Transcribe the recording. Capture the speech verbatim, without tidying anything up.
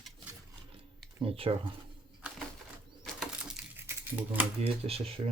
Нічого. Буду надіятися, що він.